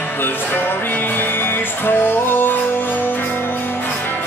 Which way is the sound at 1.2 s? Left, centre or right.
Left.